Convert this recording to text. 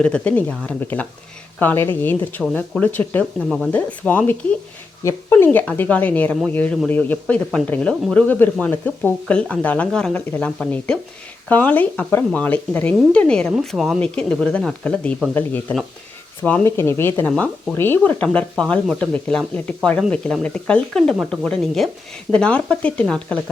விரதத்தை நீங்கள் ஆரம்பிக்கலாம். காலையில் ஏந்திரிச்சோன்னே குளிச்சுட்டு நம்ம வந்து சுவாமிக்கு எப்போ நீங்கள் அதிகாலை நேரமோ 7 மணியோ எப்போ இது பண்ணுறீங்களோ முருகபெருமானுக்கு பூக்கள், அந்த அலங்காரங்கள் இதெல்லாம் பண்ணிவிட்டு காலை அப்புறம் மாலை இந்த 2 நேரமும் சுவாமிக்கு இந்த விரத நாட்களில் தீபங்கள் ஏற்றணும். சுவாமிக்கு நிவேதனமாக ஒரே ஒரு டம்ளர் பால் மட்டும் வைக்கலாம், இல்லாட்டி பழம் வைக்கலாம், இல்லாட்டி கல்கண்டு மட்டும் கூட நீங்கள் இந்த 48 நாட்களுக்கு.